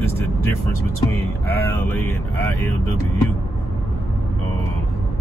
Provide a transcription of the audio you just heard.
Is the difference between ILA and ILWU.